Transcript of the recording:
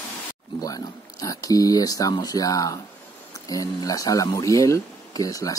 Bueno, aquí estamos ya en la sala Muriel, que es la